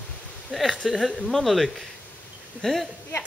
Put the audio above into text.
Echt mannelijk. Hè? Ja.